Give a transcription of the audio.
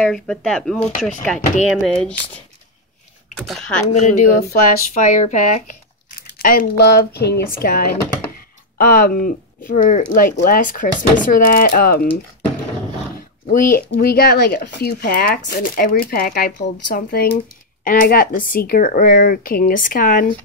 But that Moltres got damaged. I'm gonna do a flash fire pack. I love Kangaskhan. For like last Christmas or that, we got like a few packs, and every pack I pulled something, and I got the secret rare Kangaskhan.